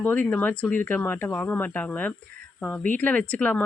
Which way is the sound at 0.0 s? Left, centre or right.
Left.